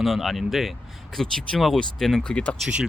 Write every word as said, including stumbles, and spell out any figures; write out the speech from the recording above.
아닌데 계속 집중하고 있을 때는 그게 딱 주실.